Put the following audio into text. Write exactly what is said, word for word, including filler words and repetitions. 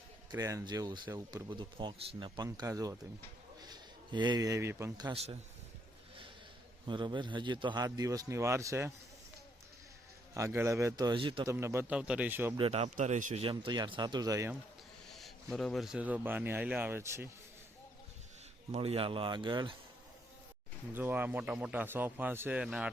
Crane જેવું છે ઉપર બધું, ફોક્સ ને પંખા જુઓ તમે, હેવી હેવી પંખા છે, બરોબર. હજી તો સાત દિવસની વાર છે આગળ. હવે તો હજી તો તમને બતાવતા રહીશું, અપડેટ આપતા રહીશું, જેમ તૈયાર થતું જાય એમ, બરોબર છે. તો બાની હાલ્યા આવે છે, મળી હાલો આગળ. જો આ મોટા મોટા સોફા છે અને આ.